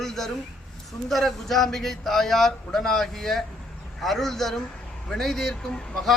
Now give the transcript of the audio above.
அருள் தரும் சுந்தர குஜாம்பிகை தாயார் உடனாகிய அருள் தரும் வினை தீர்க்கும் மகா.